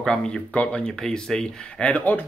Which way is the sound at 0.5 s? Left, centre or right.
Left.